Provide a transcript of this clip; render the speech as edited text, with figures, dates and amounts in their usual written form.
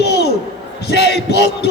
সেই বন্ধু।